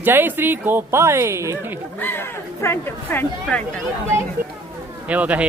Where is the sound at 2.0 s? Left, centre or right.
Left.